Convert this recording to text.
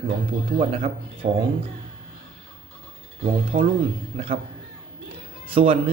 หลวงปู่ทวดนะครับของ หลวงพ่อลุ่งนะครับ ส่วน